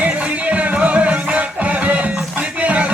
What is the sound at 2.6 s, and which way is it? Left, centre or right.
Music, right.